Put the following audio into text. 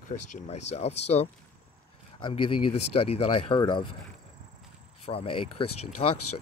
Christian myself, so I'm giving you the study that I heard of from a Christian talk